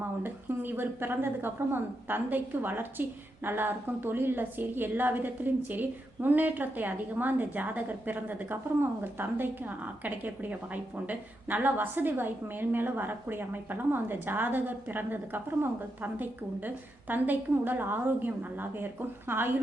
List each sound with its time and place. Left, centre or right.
0.0 s speech: right